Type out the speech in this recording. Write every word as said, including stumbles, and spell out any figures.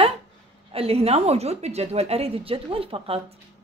اللي هنا موجود بالجدول، أريد الجدول فقط.